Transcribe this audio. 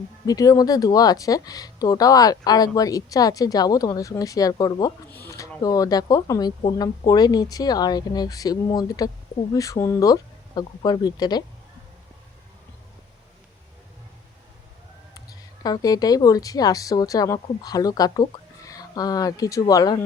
ভিডিওর মধ্যে দেওয়া আছে, তো ওটাও আর একবার ইচ্ছা আছে যাব, তোমাদের সঙ্গে শেয়ার করব। তো দেখো আমি প্রণাম করে নিচ্ছি। আর এখানে শিব মন্দিরটা খুবই সুন্দর গুফার ভিতরে। কারণ এটাই বলছি, আসছে বছর আমার খুব ভালো কাটুক, আর কিছু বলার।